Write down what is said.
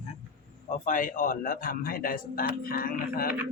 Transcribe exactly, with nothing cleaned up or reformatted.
พอไฟอ่อนแล้วทำให้ไดสตาร์ทค้างนะครับ